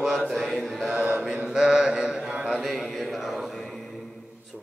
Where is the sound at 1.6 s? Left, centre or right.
Centre.